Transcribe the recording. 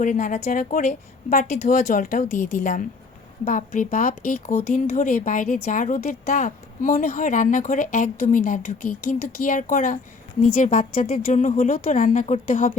করে নাড়াচাড়া করে বাটি ধোয়া জলটাও দিয়ে দিলাম। বাপরে বাপ, এই কদিন ধরে বাইরে যা রোদের তাপ, মনে হয় রান্নাঘরে একদমই না ঢুকি। কিন্তু কি আর করা, নিজের বাচ্চাদের জন্য হলেও তো রান্না করতে হবে।